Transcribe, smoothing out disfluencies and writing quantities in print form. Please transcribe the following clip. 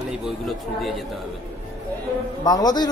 এই বইগুলো থ্রু দিয়ে যেতে হবে। বাংলাতেই।